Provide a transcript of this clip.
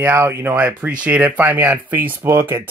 Out. You know, I appreciate it. Find me on Facebook at